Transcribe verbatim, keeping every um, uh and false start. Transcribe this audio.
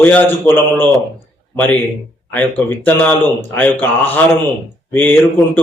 బోయాజు పొలంలో మరి ఆ యొక్క విత్తనాలు, ఆ యొక్క ఆహారము వేరుకుంటూ.